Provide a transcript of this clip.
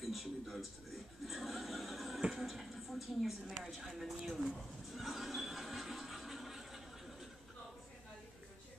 Chili dogs today. George, after 14 years of marriage, I'm immune.